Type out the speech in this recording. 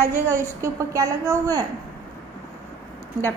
आ जाएगा। इसके ऊपर क्या लगा हुआ है?